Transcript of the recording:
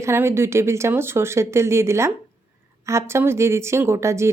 এখানে আমি 2 টেবিল চামচ সর্ষের তেল দিয়ে দিলাম। হাফ চামচ দিয়ে দিচ্ছি গোটা জিরে।